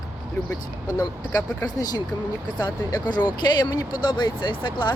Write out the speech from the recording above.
Любить вона така прекрасна жінка мені казати. Я кажу: "Окей, мені подобається, і все класно".